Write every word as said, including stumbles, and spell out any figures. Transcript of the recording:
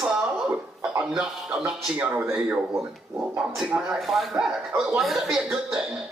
Slow. I'm not. I'm not cheating on her with an eighty-year-old woman. Well, I'll take my high five back. Why would that be a good thing?